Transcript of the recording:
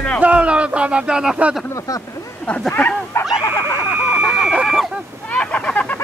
No, no, no, no, no, no, no, no.